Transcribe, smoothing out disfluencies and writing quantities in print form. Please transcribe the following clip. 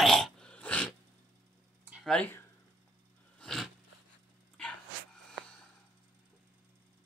Ready?